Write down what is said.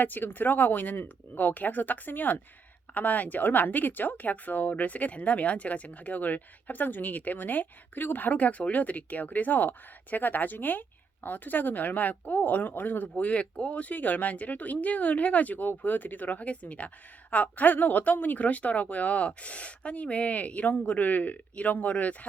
지금 들어가고 있는 거 계약서 딱 쓰면 아마 이제 얼마 안 되겠죠? 계약서를 쓰게 된다면 제가 지금 가격을 협상 중이기 때문에. 그리고 바로 계약서 올려드릴게요. 그래서 제가 나중에 투자금이 얼마였고 어느 정도 보유했고 수익이 얼마인지를 또 인증을 해가지고 보여드리도록 하겠습니다. 아, 간혹 어떤 분이 그러시더라고요. 아니 왜 이런 거를